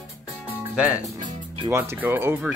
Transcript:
Then we want to go over